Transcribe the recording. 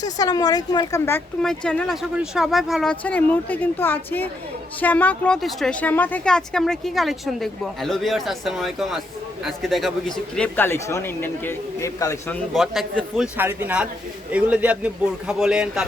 আসসালামু আলাইকুম, welcome back to my channel. আশা করি সবাই ভালো আছেন। এই মুহূর্তে কিন্তু আছে শ্যামা ক্লথ স্টোর। শ্যামা থেকে আজকে আমরা কি কালেকশন দেখব? হ্যালো ভিউয়ার্স, আসসালামু আলাইকুম। আজকে দেখাবো কিছু crepe collection, Indian crepe collection. বর থাকছে ফুল 3.5 হাত। এগুলো দিয়ে আপনি বোরখা বলেন, তারপর।